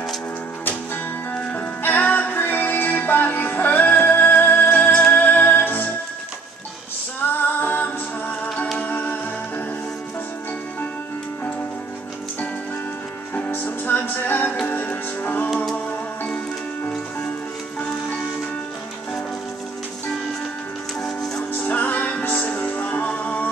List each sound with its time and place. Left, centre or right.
1.3 s music: left
7.3 s music: left
13.3 s music: left
21.5 s music: left